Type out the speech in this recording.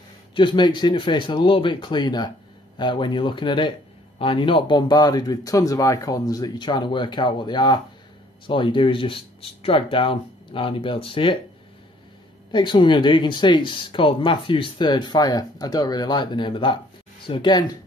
Just makes the interface a little bit cleaner when you're looking at it, and you're not bombarded with tons of icons that you're trying to work out what they are. So all you do is just drag down and you'll be able to see it. Next one we're going to do, you can see it's called Matthew's Third Fire. I don't really like the name of that. So again,